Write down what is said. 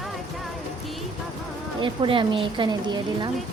এরপরে আমি এখানে দিয়ে দিলাম।